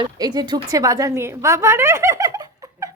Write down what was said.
এই যে ঢুকছে বাজার নিয়ে, বাবারে।